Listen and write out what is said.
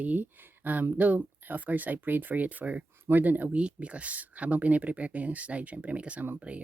Though, of course, I prayed for it for more than a week because habang pine-prepare ko yung slide, syempre may kasamang prayer.